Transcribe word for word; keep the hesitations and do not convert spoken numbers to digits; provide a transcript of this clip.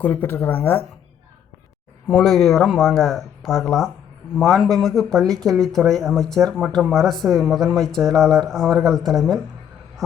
குறிப்பிட்டிருக்கிறாங்க. முழு விவரம் வாங்க பார்க்கலாம். மாண்புமிகு பள்ளிக்கல்வித்துறை அமைச்சர் மற்றும் அரசு முதன்மைச் செயலாளர் அவர்கள் தலைமையில்.